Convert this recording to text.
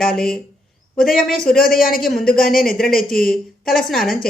ఉండాలి. ఉదయమే సూర్యోదయానికి ముందుగానే నిద్రలేచి తలస్నానం.